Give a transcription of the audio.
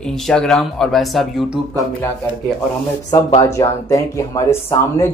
Instagram और भाई साहब यूट्यूब का मिला करके। और हमें सब बात जानते हैं कि हमारे सामने।